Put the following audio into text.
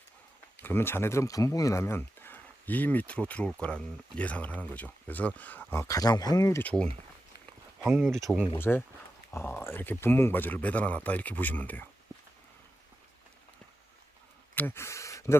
그러면 자네들은 분봉이 나면 이 밑으로 들어올 거라는 예상을 하는 거죠. 그래서 가장 확률이 좋은 곳에 이렇게 분봉 바지를 매달아 놨다, 이렇게 보시면 돼요. 네. 이제.